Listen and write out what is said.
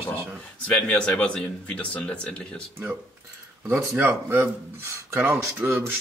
Aber das werden wir ja selber sehen, wie das dann letztendlich ist. Ja. Ansonsten, ja, keine Ahnung,